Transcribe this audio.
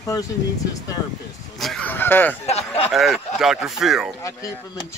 Person needs his therapist. So that's why Hey, Dr. Phil. I keep him in.